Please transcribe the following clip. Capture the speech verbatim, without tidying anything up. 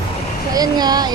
So, ayan nga.